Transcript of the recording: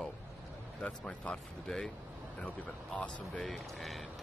That's my thought for the day, and I hope you have an awesome day and